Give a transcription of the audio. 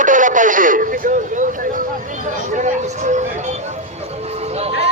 उठायला पाहिजे.